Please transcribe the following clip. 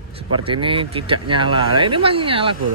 Seperti ini tidak nyala. Nah, ini masih nyala bro.